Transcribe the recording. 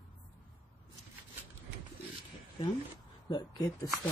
Get them. Look, get the stuff.